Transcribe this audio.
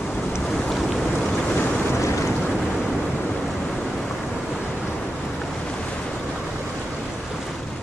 (no speech)